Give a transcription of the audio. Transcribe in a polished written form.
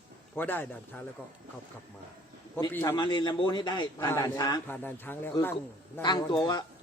พอได้ด่านช้างแล้วก็ขับกลับมาพอ นี่ ปี สามเณรแลมโบ้นี่ได้ผ่านด่านช้าง ผ่านด่านช้างแล้ว คือ นั่ง ตั้งตัวว่า